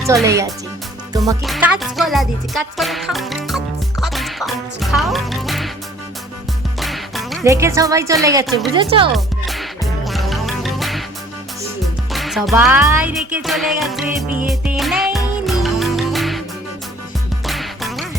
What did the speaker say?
চলে গেছে। তোমাকে কাঁচকলা দিচ্ছি, কাঁচকলা খাও, কাচ কাচ কাচ খাও। রেখে সবাই চলে গেছে, বুঝেছো? সবাই রেখে চলে গেছে, বিয়েতে নেয়নি।